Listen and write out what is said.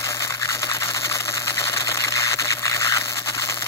(no speech)